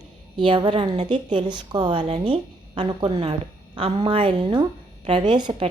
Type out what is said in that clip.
ఎవరన్నది తెలుసుకోవాలని అనుకున్నాడు. అమ్మాయిలను ప్రవేశ.